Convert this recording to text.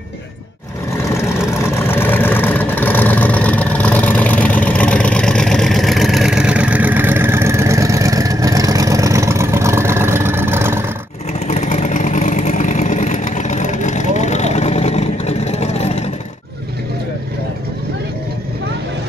(no speech)